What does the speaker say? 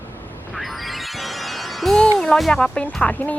นี่เราอยากมาปีนผาที่นี่